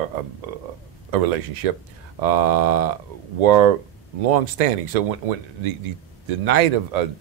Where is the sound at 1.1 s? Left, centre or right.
Right.